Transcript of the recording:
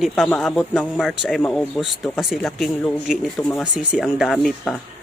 Hindi pa maabot ng March ay maubos to kasi laking lugi nito mga sisi, ang dami pa.